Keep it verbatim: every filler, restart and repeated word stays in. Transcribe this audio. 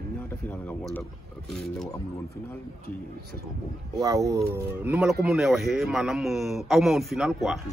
Ñaata final nga am wala Léo amul woon final ci saison boobu? Waaw, nu ma la ko mënee waxee, maanaam aw ma woon final quoi.